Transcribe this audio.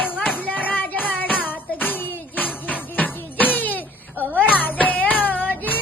वाजलं राजगडात जी जी जी जी जी जी, ओ राजे ओ जी.